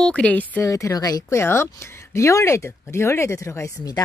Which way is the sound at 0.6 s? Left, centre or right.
Left.